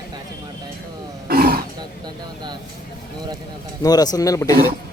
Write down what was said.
ಕಾಸಿ ಮಾಡ್ತಾಯಿತ್ತು ಅಂತಂದೆ ಒಂದು 100 ಹಸಿನ. 100 ಹಸದ ಮೇಲೆ ಬಿಟ್ಟಿದ್ರಿ.